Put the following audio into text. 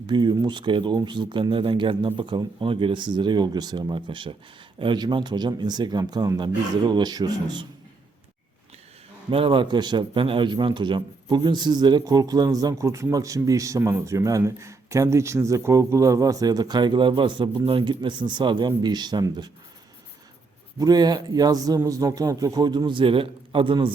Büyü, muska ya da olumsuzlukların nereden geldiğine bakalım. Ona göre sizlere yol gösterelim arkadaşlar. Ercüment Hocam Instagram kanalından bizlere ulaşıyorsunuz. Merhaba arkadaşlar, ben Ercüment Hocam. Bugün sizlere korkularınızdan kurtulmak için bir işlem anlatıyorum. Yani kendi içinizde korkular varsa ya da kaygılar varsa bunların gitmesini sağlayan bir işlemdir. Buraya yazdığımız nokta nokta koyduğumuz yere adınızı,